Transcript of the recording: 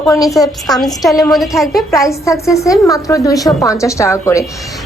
নিচে কামিজ স্টাইলের মধ্যে থাকবে। প্রাইস থাকছে সেম মাত্র 250 টাকা করে।